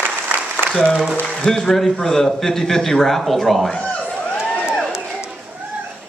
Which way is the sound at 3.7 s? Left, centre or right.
Left.